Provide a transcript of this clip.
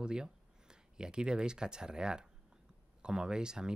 Audio y aquí debéis cacharrear. Como veis, a mí